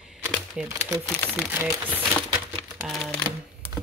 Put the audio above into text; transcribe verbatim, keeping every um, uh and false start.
We had tofu soup mix. Um,